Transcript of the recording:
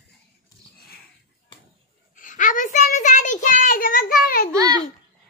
आपण सणासाठी खेळायचं बघ घरात दीदी.